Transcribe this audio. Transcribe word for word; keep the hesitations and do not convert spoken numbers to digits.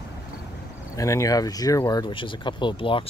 And then you have Girouard, which is a couple of blocks.